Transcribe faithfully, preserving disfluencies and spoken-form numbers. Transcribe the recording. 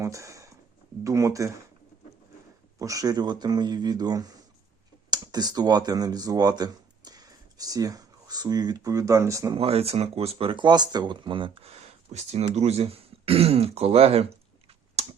От, думати, поширювати мої відео, тестувати, аналізувати. Всі свою відповідальність намагаються на когось перекласти. От мене постійно друзі, колеги.